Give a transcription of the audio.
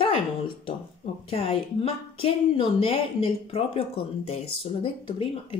Molto, ok? Ma che non è nel proprio contesto, l'ho detto prima e